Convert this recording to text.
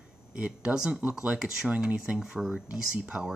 It doesn't look like it's showing anything for DC power.